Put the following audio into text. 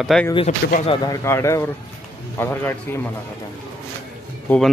आता है क्योंकि सबके पास आधार कार्ड है और आधार कार्ड से ही मना कर रहे हैं। वो बंदा।